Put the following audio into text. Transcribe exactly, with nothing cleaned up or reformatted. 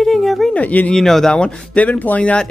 Every night. You, you know that one. They've been playing that.